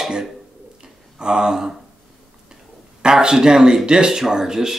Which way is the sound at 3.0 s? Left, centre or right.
Right.